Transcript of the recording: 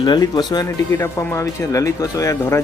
Lalit વસોયાને ticket આપવામાં આવી છે. લલિત વસોયા ધોરાજી.